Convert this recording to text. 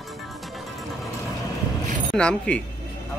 নাম কি?